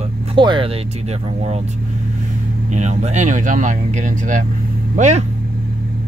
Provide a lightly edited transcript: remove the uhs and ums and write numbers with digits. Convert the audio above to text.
But boy, are they two different worlds, you know. But anyways, I'm not gonna get into that. But yeah.